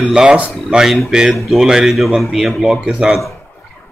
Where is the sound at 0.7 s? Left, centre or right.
Centre.